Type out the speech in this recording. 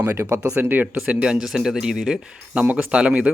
പറ്റും. 10 saint, 8 saint, 5 saint എന്ന രീതിയിൽ നമുക്ക് സ്ഥലം ഇത്.